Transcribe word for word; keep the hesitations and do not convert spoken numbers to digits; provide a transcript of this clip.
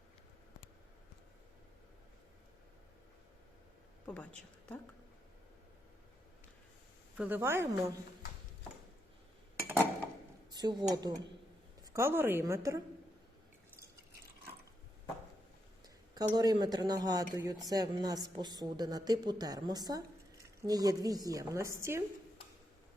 Побачили, так? Виливаємо цю воду в калориметр. Калориметр, нагадую, це в нас посудина типу термоса. В ній є дві ємності.